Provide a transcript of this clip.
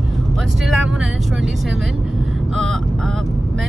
और still I am on NH 27। मैं।